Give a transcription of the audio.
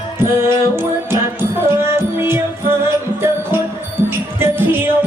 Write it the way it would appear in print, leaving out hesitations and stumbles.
เออว่าตัดทางเลี้ยวทางจะคด จะเคี้ยว